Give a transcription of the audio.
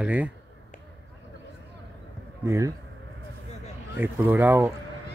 Nil. El colorao.